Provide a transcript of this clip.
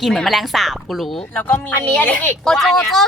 กินเหมือนแมลงสาบกูรู้ แล้วก็มี อันนี้อีก โอโจโจ